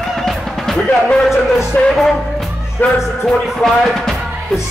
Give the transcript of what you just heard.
We got merch on this table. Shirts are 25.